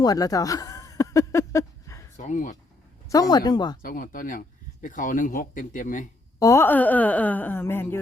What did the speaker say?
งวดแล้วเถอะ สองงวด สองงวดหนึงบ่ สองงวดตอนเนี้ยไปเข้า16เต็มเต็มๆไหม อ๋อเออเออเออเออแม่นอยู่